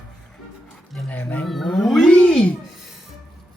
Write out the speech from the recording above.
ยังไงไหมอุ้ย